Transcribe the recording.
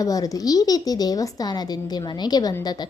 ಈ ರೀತಿ ದೇವಸ್ಥಾನದಿಂದ ಮನೆಗೆ ಬಂದ.